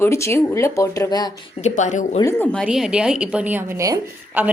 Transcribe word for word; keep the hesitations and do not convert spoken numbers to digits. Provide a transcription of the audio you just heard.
பிடிச்சி உள்ளே போட்டுருவேன். இங்கே பாரு, ஒழுங்கு மரியாதையாக இப்போ நீ அவனை அவன்.